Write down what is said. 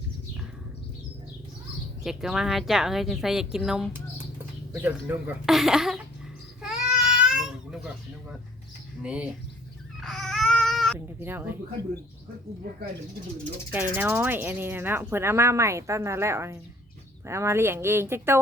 เจ็กก็มาหาเจ้าเฮ้ยจังไสอยากกินนม ไปจับกินนมก่อน กินนมก่อนกินนมก่อน นี่ เป็นกับพี่น้องเอ้ย ขั้นบืนขั้นอุ้มว่าไก่หนึ่งก็บืนลง ไก่น้อยอันนี้นะเนาะเพิ่นเอามาใหม่ตอนนั้นแล้วอันนี้นะเพิ่นเอามาเลี้ยงเองจักโต